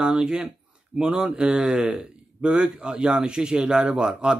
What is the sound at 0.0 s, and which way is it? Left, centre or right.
Speech, centre.